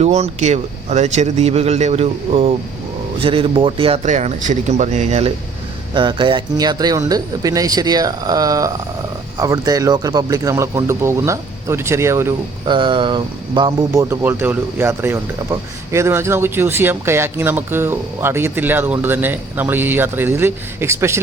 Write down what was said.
ലുവോൺ cave, അതായത് ചെറു ദ്വീപുകളുടെ ഒരു ചെറിയൊരു ബോട്ട് യാത്രയാണ് ശരിക്കും പറഞ്ഞു കഴിഞ്ഞാൽ. കയാക്കിംഗ് യാത്രയുണ്ട്. പിന്നെ ഈ ചെറിയ അവിടുത്തെ ലോക്കൽ പബ്ലിക് നമ്മളെ കൊണ്ടുപോകുന്ന ഒരു ചെറിയ ഒരു ബാംബു ബോട്ട് പോലത്തെ ഒരു യാത്രയുണ്ട്. അപ്പോൾ ഏത് വേണമെന്ന് വെച്ചാൽ നമുക്ക് ചൂസ് ചെയ്യാം. കയാക്കിംഗ് നമുക്ക് അറിയത്തില്ല, അതുകൊണ്ട് തന്നെ നമ്മൾ ഈ യാത്ര ചെയ്ത് ഇതിൽ എക്സ്പെഷ്യലി.